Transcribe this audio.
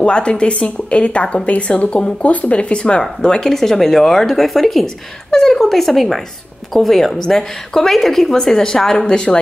O A35, ele tá compensando como um custo-benefício maior. Não é que ele seja melhor do que o iPhone 15, mas ele compensa bem mais. Convenhamos, né? Comentem o que vocês acharam, deixa o like.